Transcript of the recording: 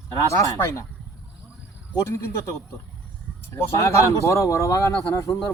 রাস পায় না। কঠিন কিন্তু একটা উত্তর। বাগান, বড় বড় বাগান আছে না, সুন্দর।